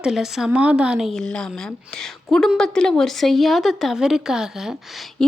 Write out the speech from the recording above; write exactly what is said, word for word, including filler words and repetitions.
சமாதானம் இல்லாமல், குடும்பத்தில் ஒரு செய்யாத தவறுக்காக.